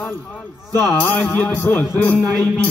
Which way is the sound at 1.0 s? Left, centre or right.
Left.